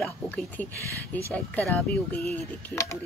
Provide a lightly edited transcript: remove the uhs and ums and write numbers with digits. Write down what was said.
हो गई थी, ये शायद ख़राब ही हो गई है। ये देखिए पूरी।